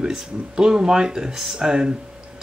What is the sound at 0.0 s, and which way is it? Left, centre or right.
Speech, centre.